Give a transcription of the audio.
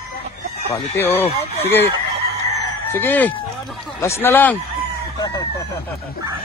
Quality, oh. Sige. Sige. Last na lang.